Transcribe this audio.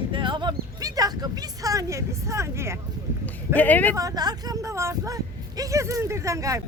Ama bir dakika, bir saniye, bir saniye. Önümde Ya evet. vardı, arkamda vardılar. İkisini birden kaybettim.